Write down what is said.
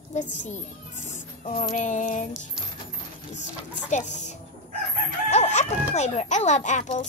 Let's see. It's orange. What's this? Oh, apple flavor. I love apples.